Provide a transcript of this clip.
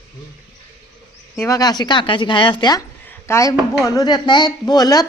हे बघा, अशी काकाची घाय असते हा. काय बोलू देत नाहीत, बोलत.